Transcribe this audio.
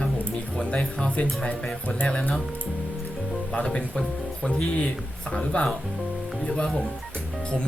ครับผมมีคนได้เข้าเส้นชัยไปคนแรกแล้วเนาะ เราจะเป็นคนที่สามหรือเปล่า เรียกว่าผม